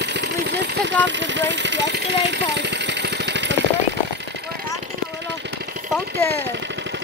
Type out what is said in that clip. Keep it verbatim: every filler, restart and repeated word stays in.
We just took off the brakes yesterday because the brakes were acting a little funky.